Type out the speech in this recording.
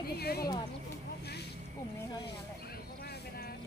กลุ่มนี้เขาอย่างนั้นแหละ